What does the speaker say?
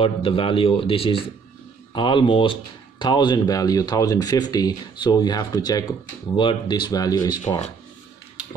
The value, this is almost 1000 value, 1050, so you have to check what this value is for.